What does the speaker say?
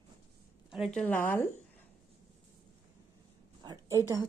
আর এটা লাল, আর এইটা।